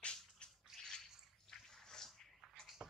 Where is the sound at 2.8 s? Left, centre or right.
Centre.